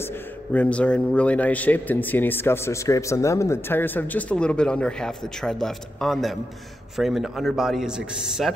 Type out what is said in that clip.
Rims are in really nice shape, didn't see any scuffs or scrapes on them, and the tires have just a little bit under half the tread left on them. Frame and underbody is exceptional.